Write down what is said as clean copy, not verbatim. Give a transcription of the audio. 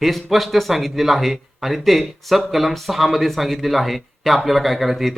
हे स्पष्ट सांगितलेलं आहे आणि ते सब कलम 6 मध्ये सांगितलेलं आहे. हे आपल्याला काय करायचं?